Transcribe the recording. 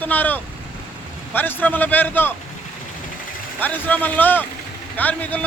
పరిశ్రమల పేరుతో పరిశ్రమల్లో కార్మికులను.